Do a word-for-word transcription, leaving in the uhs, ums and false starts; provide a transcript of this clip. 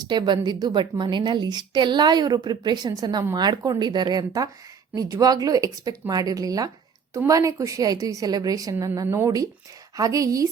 ಅಷ್ಟೇ ಬಂದಿದ್ದು, ಬಟ್ ಮನೆಯಲ್ಲಿ ಇಷ್ಟೆಲ್ಲ ಇವರು ಪ್ರಿಪ್ರೇಷನ್ಸನ್ನು ಮಾಡ್ಕೊಂಡಿದ್ದಾರೆ ಅಂತ ನಿಜವಾಗ್ಲೂ ಎಕ್ಸ್ಪೆಕ್ಟ್ ಮಾಡಿರಲಿಲ್ಲ. ತುಂಬಾ ಖುಷಿ ಆಯಿತು ಈ ಸೆಲೆಬ್ರೇಷನನ್ನು ನೋಡಿ. ಹಾಗೆ ಈ.